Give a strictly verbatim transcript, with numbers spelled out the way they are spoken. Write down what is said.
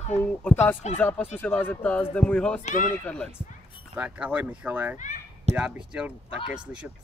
Otázku k zápasu se vás zeptá zde můj host Dominik Kadlec. Tak ahoj, Michale, já bych chtěl také slyšet.